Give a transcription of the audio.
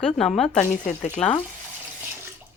நம்ம தண்ணி சேர்த்துக்கலாம்.